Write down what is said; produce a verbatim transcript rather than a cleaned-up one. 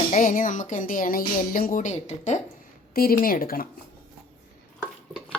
ഇനി നമുക്ക് എന്ത് ചെയ്യണം, ഈ എല്ലും കൂടി ഇട്ടിട്ട് തിരുമ്മിയെടുക്കണം.